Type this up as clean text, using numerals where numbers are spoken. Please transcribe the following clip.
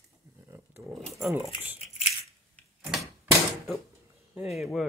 Now the door unlocks. Oh, yeah, it works.